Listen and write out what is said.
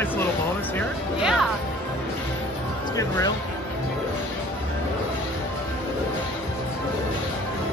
Nice little bonus here. Yeah. It's getting real.